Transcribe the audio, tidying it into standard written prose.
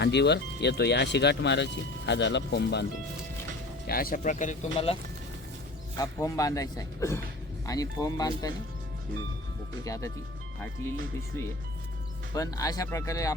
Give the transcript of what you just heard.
फांदीवर येतो. या अशी गाठ मारायची. हा झाला फोम बांधून. या अशा प्रकारे तुम्हाला हा फोम बांधायचा आहे. आणि फोम बांधताना आता ती फाटलेली पिशवी आहे, पण अशा प्रकारे.